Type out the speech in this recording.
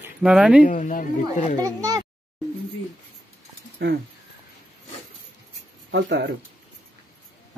ननानी? भित्र। अल्ताहरू।